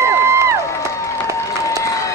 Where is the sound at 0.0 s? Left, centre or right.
Right.